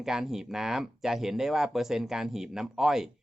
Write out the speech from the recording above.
การหีบน้ำจะเห็นได้ว่าเปอร์เซ็นต์การหีบน้ำอ้อย